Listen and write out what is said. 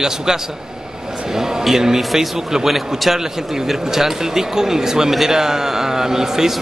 A su casa. Y en mi Facebook lo pueden escuchar, la gente que quiere escuchar antes el disco, que se pueden meter a mi Facebook.